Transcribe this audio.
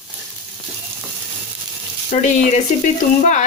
ನೋಡಿ, ಈ ರೆಸಿಪಿ ತುಂಬ.